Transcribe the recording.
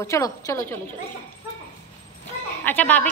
चलो चलो चलो चलो। अच्छा भाभी।